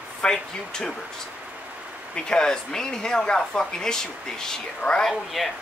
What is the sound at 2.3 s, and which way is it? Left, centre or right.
Speech, centre.